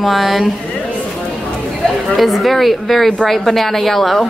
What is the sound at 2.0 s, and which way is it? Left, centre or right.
Speech, centre.